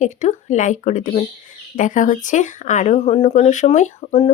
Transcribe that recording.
একটু লাইক করে দেবেন। দেখা হচ্ছে আরও অন্য কোনো সময় অন্য।